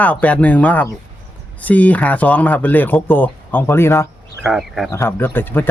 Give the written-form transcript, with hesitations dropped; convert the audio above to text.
981 เนาะครับ 452 นะครับ เป็นเลขหกตัวของพอลลี่เนาะ ครับ ครับ นะครับ เดี๋ยวก็จะมา